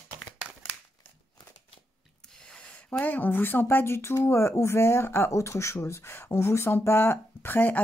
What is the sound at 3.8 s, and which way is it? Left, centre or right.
Speech, left.